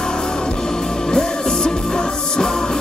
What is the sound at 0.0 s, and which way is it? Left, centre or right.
Music, centre.